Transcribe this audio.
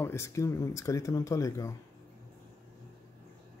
Esse aqui, esse carinha também não tá legal.